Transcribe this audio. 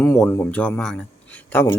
มนต์ผมชอบมากนะ ถ้าผม